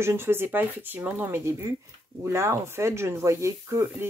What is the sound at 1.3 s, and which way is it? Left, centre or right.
Speech, right.